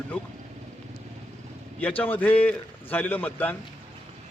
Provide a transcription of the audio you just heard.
निवडणूक याच्यामध्ये झालेलं मतदान.